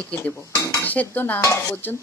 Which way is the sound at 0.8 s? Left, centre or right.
Left.